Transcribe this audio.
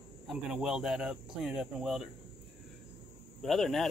I'm gonna weld that up, clean it up and weld it. But other than that,